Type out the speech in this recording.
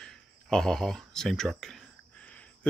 Ha ha ha, same truck.